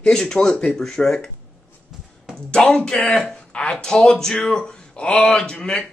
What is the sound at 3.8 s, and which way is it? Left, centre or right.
A man's voice, centre.